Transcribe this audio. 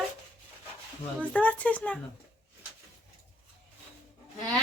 বুঝতে পারছিস না? হ্যাঁ।